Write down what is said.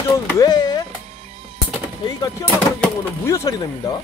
존 외에 베이가 튀어나가는 경우는 무효 처리됩니다.